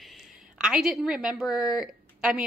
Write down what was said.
I didn't remember.